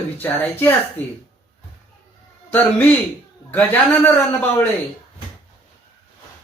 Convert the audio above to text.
विचारायचे असतील तर मी गजानन रणबावळे.